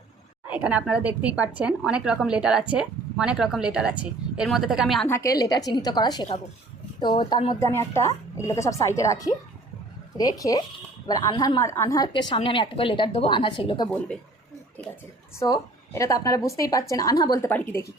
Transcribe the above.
এখানে আপনারা দেখতেই পাচ্ছেন অনেক রকম লেটার আছে, অনেক রকম লেটার আছে। এর মধ্যে থেকে আমি আনহাকে লেটার চিহ্নিত করা শেখাবো। তো তার মধ্যে আমি একটা এগুলোকে সব সাইডে রাখি, রেখে এবার আনহারকে সামনে আমি একটা করে লেটার দেবো, আনহা সেগুলোকে বলবে, ঠিক আছে? সো এটা তো আপনারা বুঝতেই পারছেন। আনহা বলতে পারি কি দেখি।